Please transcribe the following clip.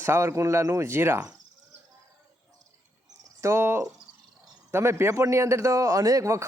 સાવરકુંડલાનું જીરા. તો તમે પેપરની અંદર તો અનેક વખત.